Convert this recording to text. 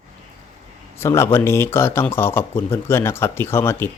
สำหรับวันนี้ก็ต้องขอขอบคุณเพื่อนๆนะครับ ที่เข้ามาติด